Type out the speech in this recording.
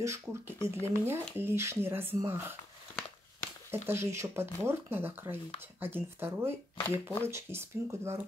Шкурки. И для меня лишний размах. Это же еще подборт надо кроить. Один, второй, две полочки и спинку, два рукава.